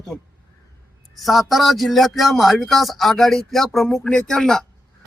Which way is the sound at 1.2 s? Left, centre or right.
Centre.